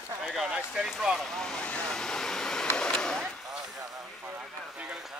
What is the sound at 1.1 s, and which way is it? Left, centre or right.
Speech, centre.